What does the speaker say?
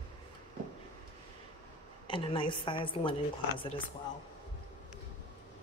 And a nice sized linen closet as well.